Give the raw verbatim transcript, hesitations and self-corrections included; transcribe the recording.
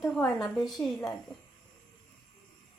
হয় না, বেশিই লাগে।